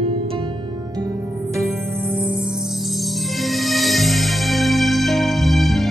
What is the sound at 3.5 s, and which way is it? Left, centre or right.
Music, centre.